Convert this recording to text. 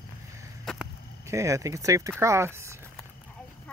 Okay, I think it's safe to cross.